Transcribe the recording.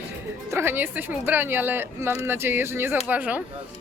Trochę nie jesteśmy ubrani, ale mam nadzieję, że nie zauważą.